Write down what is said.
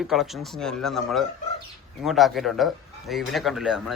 ഈ കളക്ഷൻസിനെല്ലാം നമ്മൾ ഇങ്ങോട്ടാക്കിയിട്ടുണ്ട്. ഇവനെ കണ്ടില്ലേ, നമ്മൾ.